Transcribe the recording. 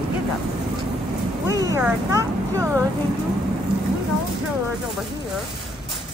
You know, we are not judging you. We don't judge over here.